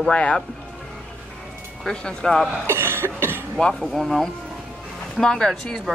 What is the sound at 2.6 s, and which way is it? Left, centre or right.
Cough, right.